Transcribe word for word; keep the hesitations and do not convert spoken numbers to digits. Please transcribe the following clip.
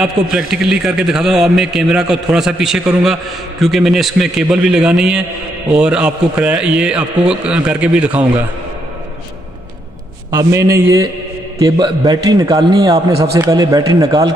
आपको प्रैक्टिकली करके दिखाता हूँ। अब मैं कैमरा को थोड़ा सा पीछे करूँगा क्योंकि मैंने इसमें केबल भी लगानी है और आपको ये आपको करके भी दिखाऊँगा। अब मैंने ये केबल बैटरी निकालनी है। आपने सबसे पहले बैटरी निकाल।